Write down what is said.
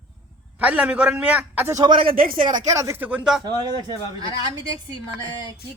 ফাইলামি করেন মিয়া। আচ্ছা, সবার আগে দেখছে কেডা? কেডা দেখছে কোন তো? সবার আগে দেখছে ভাবি। আরে আমি দেখছি, মানে কি।